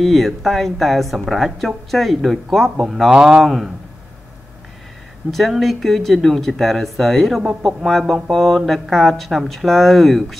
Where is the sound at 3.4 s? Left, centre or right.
Centre.